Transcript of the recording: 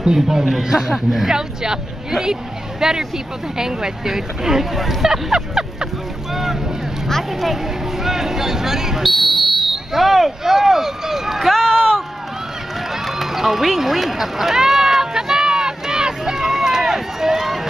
Taking part in this afternoon. Don't jump. You need better people to hang with, dude. I can take it. You guys ready? Go, go! Go! Oh, wing, wing. Oh, come on, faster!